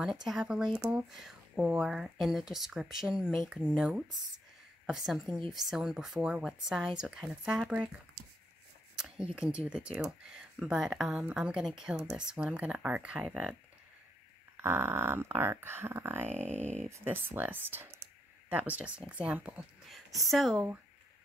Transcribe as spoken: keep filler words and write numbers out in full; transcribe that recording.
It to have a label, or in the description, make notes of something you've sewn before, what size, what kind of fabric. You can do the do. But um, I'm gonna kill this one. I'm gonna archive it. Um, archive this list. That was just an example. So